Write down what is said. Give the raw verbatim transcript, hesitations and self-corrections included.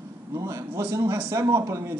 Não é, você não recebe uma planilha.